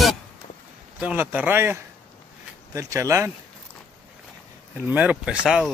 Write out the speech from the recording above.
Tenemos la atarraya del chalán, el mero pesado.